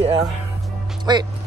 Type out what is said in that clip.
Yeah. Wait.